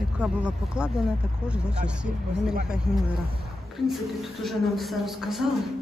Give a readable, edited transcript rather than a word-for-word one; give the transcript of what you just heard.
Яка була покладена також за часів Генріха Гіммлера. В принципі, тут уже нам все розказали.